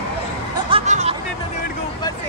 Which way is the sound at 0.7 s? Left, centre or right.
Centre.